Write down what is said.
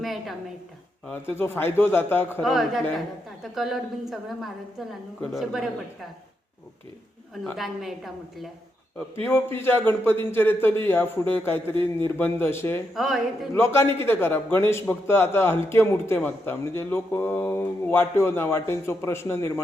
मेळटा मेळटा. तेचो फायदो जाता खरो? हय, जाता. म्हटल्यार? जाता. आतां कलर बीन सगळें म्हारग जाला न्हू, मातशें बरें पडटा. अनुदान मेळटा म्हटल्यार. POPच्या गणपतींचेर येतली ह्या फुडें कांय तरी निर्बंध अशे? हय, येतली. लोकांनी कितें करप? गणेश भक्त आतां हलके मुर्ते मागता, म्हणजे लोक वाट्यो ना, वाटेंचो प्रश्न निर्माण.